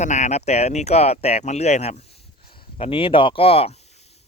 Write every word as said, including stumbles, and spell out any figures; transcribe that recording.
นานะครับ แต่อันนี้ก็แตกมาเรื่อยนะครับ ตอนนี้ดอกก็